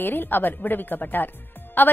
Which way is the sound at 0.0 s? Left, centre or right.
Left.